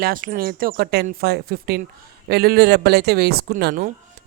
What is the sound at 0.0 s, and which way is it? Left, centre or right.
Speech, right.